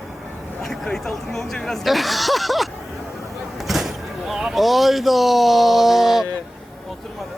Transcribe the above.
Kayıt altında olunca biraz Hayda. Oturmadı.